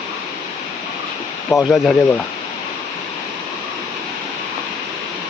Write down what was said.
पावसाळ्यात झाडे बघा.